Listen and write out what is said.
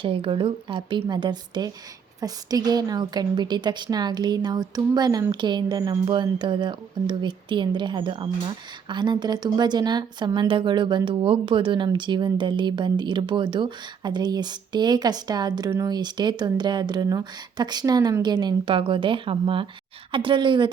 ಶುಭಾಶಯಗಳು. Happy Mother's Day. ಫಸ್ಟಿಗೆ ನಾವು ಕಣ್ಬಿಟ್ಟಿದ ತಕ್ಷಣ ಆಗಲಿ, ನಾವು ತುಂಬ ನಂಬಿಕೆಯಿಂದ ನಂಬುವಂಥದ್ದು ಒಂದು ವ್ಯಕ್ತಿ ಅಂದರೆ ಅದು ಅಮ್ಮ. ಆನಂತರ ತುಂಬ ಜನ ಸಂಬಂಧಗಳು ಬಂದು ಹೋಗ್ಬೋದು, ನಮ್ಮ ಜೀವನದಲ್ಲಿ ಬಂದು ಇರ್ಬೋದು. ಆದರೆ ಎಷ್ಟೇ ಕಷ್ಟ ಆದ್ರೂ, ಎಷ್ಟೇ ತೊಂದರೆ ಆದ್ರೂ ತಕ್ಷಣ ನಮಗೆ ನೆನಪಾಗೋದೇ ಅಮ್ಮ. ಅದರಲ್ಲೂ ಇವತ್ತು.